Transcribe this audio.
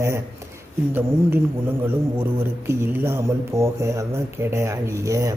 இந்த மூன்றின் குணங்களும் ஒருவருக்கு இல்லாமல் போக, அதுதான் கெட அழிய.